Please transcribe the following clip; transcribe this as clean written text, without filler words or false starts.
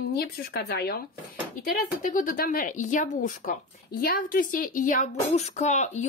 Nie przeszkadzają. I teraz do tego dodamy jabłuszko. Ja oczywiście jabłuszko